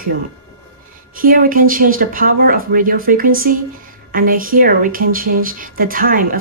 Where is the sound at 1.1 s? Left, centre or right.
Right.